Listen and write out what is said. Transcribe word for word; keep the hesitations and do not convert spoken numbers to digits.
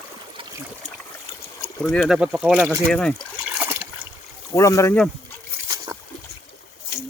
Pero hindi na dapat pakawala kasi ano eh. Ulam na rin yun.